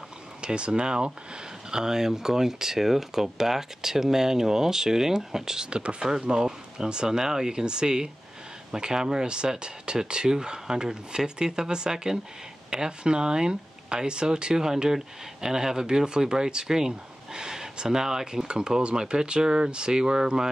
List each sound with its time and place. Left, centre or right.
0.4 s speech: right